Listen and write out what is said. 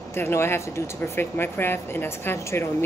that I know I have to do to perfect my craft, and that's concentrate on me.